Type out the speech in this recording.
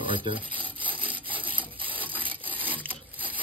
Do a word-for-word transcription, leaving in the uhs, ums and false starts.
Right there.